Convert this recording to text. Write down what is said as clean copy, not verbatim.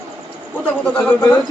কোথা কোথা?